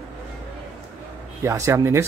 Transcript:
यहाँ से हमने नेक्स्ट।